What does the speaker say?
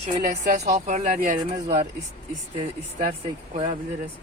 Şöyle ses hoparlör yerimiz var. İstersek koyabiliriz.